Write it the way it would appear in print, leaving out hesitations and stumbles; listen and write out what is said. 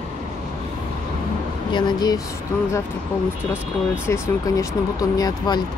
Я надеюсь, что он завтра полностью раскроется, если он, конечно, бутон не отвалит.